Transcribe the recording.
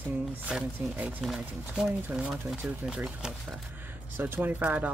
17, 18, 19, 20, 21, 22, 23, 25. So $25.